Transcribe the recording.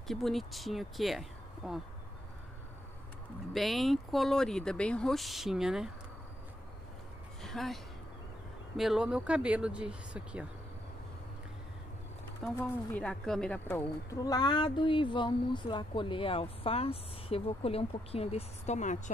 Que bonitinho que é, ó. Bem colorida, bem roxinha, né? Ai, melou meu cabelo disso aqui, ó. Então vamos virar a câmera para outro lado e vamos lá colher a alface. Eu vou colher um pouquinho desses tomates.